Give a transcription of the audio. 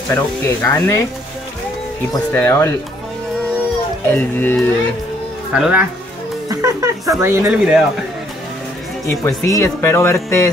Espero que gane. Y pues te veo el... Saluda. Estás ahí en el video. Y pues sí, espero verte.